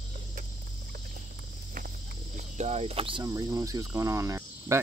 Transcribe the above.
It just died for some reason. Let me see what's going on there. Back.